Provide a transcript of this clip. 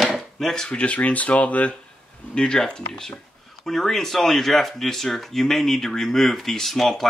Next, we just reinstall the new draft inducer. When you're reinstalling your draft inducer, you may need to remove these small